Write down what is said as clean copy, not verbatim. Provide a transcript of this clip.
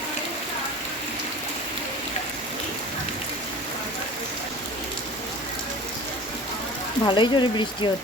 ভালোই জোরে বৃষ্টি হচ্ছে।